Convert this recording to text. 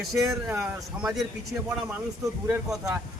দেশের সমাজের পিছিয়ে পড়া মানুষ তো দূরের কথা।